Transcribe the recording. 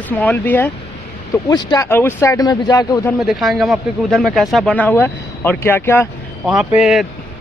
Mall भी है, तो उस साइड में भी जाके उधर में दिखाएंगे हम आपको कि उधर में कैसा बना हुआ है और क्या क्या वहाँ पे।